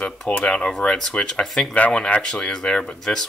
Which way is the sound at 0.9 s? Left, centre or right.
Centre.